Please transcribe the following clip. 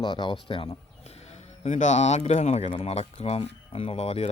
ഒരവസ്ഥയാണ്. നിന്റെ ആഗ്രഹങ്ങളൊക്കെ എന്താണ്? നടക്കണം എന്നുള്ള വലിയൊരു.